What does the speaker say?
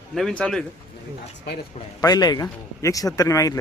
नवीन चालू आहे का? पहिला आहे का? 170ने मागितलं.